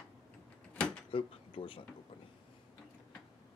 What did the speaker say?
Oop, door's not open.